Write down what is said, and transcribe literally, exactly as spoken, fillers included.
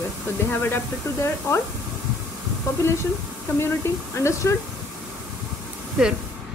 तो they have adapted to their own population, community. Understood? फिर।